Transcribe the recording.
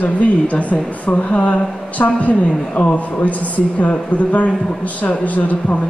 David, I think, for her championing of Oiticica with a very important show at the Jeu de Paume.